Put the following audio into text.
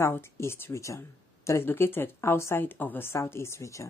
Southeast region, that is located outside of the Southeast region.